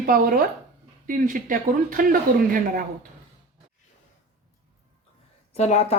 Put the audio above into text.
पावरवर 3 शिट्ट्या करून थंड करून घेणार आहोत. चला आता.